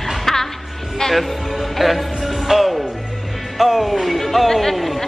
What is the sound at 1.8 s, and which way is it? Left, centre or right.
Music, centre.